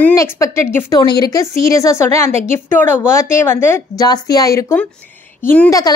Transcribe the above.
Unexpected gift ஒன்று இருக்குது. சீரியஸாக சொல்கிறேன், அந்த கிஃப்டோட வேர்த்தே வந்து ஜாஸ்தியாக இருக்கும். இந்த.